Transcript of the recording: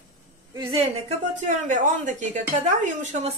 Üzerine kapatıyorum ve 10 dakika kadar yumuşaması.